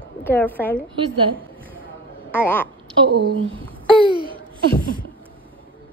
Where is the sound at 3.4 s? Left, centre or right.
Right.